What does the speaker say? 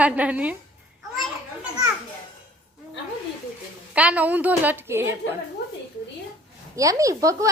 કાનાને કાનો ઊંધો લટકે હે પણ. યમી ભગવાન.